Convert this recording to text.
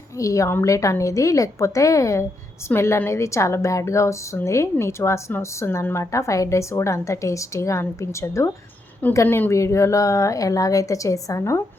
ఈ ఆమ్లెట్ అనేది, లేకపోతే స్మెల్ అనేది చాలా బ్యాడ్గా వస్తుంది, నీచు వాసన వస్తుంది అనమాట. ఫ్రైడ్ రైస్ కూడా అంత టేస్టీగా అనిపించదు. ఇంకా నేను వీడియోలో ఎలాగైతే చేశానో.